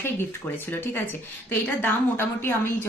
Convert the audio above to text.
Gift করেছিল, ঠিক আছে। তো এটার দাম মোটামুটি আমি